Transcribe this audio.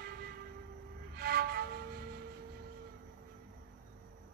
(no speech)